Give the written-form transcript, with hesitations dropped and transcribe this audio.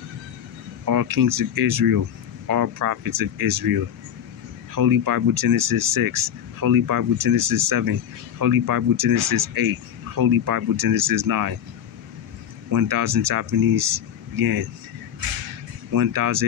All kings of Israel, all prophets of Israel. Holy Bible Genesis 6, Holy Bible Genesis 7, Holy Bible Genesis 8, Holy Bible Genesis 9. 1,000 Japanese yen. 1,000.